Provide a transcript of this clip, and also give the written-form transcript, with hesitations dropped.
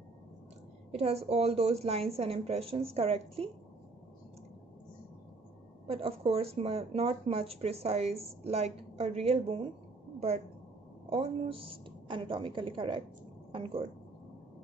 It has all those lines and impressions correctly, but of course not much precise like a real bone, but almost anatomically correct and good.